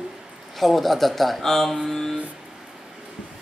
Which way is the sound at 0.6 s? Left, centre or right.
Centre.